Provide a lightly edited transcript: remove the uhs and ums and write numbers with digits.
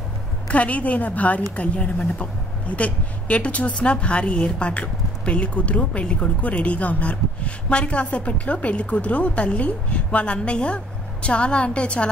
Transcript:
ఖరీదైన భారీ కళ్యాణ మండపం. అయితే ఎటు చూసినా భారీ ఏర్పాట్లు. పెళ్లి కూతురు పెళ్లి కొడుకు రెడీగా ఉన్నారు. మరి కాసేపట్లో పెళ్లి కూతురు తల్లి వాళ్ళ అన్నయ్య చాలా అంటే చాలా.